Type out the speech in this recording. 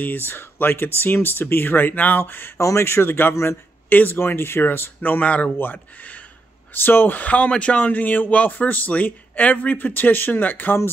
Like it seems to be right now, and we'll make sure the government is going to hear us no matter what. So how am I challenging you? Well, firstly, every petition that comes